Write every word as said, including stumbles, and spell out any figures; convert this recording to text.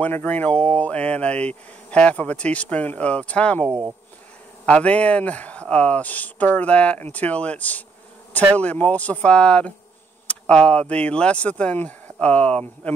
Wintergreen oil and a half of a teaspoon of thyme oil. I then uh, stir that until it's totally emulsified. Uh, the lecithin um,